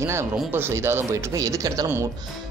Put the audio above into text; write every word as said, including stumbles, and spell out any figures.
ரொம்ப இதாக தான் போயிட்டுருக்கும். எதுக்கு எடுத்தாலும்.